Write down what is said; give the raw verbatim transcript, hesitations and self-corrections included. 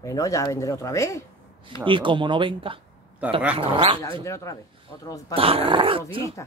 Bueno, ya vendré otra vez. Y como no venga, Te arrastro. No, ya vendré otra vez. Otros, para otros días.